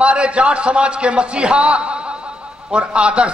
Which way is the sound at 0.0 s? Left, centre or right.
Right.